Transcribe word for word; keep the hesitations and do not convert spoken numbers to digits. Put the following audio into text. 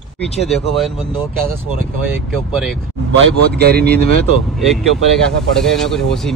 पीछे देखो भाई इन बंदों को कैसा सो रखे भाई, एक के ऊपर एक। भाई बहुत गहरी नींद में है, तो एक के ऊपर एक ऐसा पड़ गए, इन्हें कुछ होश ही।